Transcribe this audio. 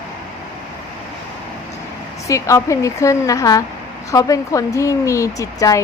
Six of Pentacles นะคะ เขาเป็นคนที่มีจิตใจ